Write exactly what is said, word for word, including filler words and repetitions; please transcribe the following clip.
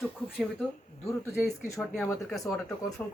খুব সীমিত, দ্রুত যে স্ক্রিনশট নিয়ে আমাদের কাছে অর্ডারটা কনফার্ম।